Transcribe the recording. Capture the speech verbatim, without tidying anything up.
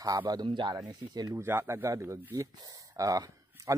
ꯊꯥꯕ ꯑꯗꯨꯝ ꯌꯥꯔꯅꯤ꯫ ꯁꯤꯁꯦ ꯂꯨ ꯖꯥꯠꯂꯒ ꯑꯗꯨꯗꯒꯤ।